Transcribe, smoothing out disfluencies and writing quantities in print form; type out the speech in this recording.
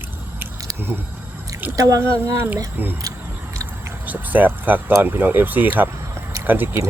แต่ว่าก็งามเลย แซ่บๆ ฝากตอนพี่น้อง FC ครับ คันสิกิน